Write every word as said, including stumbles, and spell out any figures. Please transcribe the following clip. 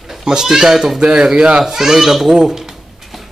משתיקה את עובדי העירייה, שלא ידברו.